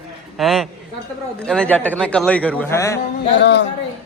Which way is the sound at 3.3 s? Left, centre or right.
Left.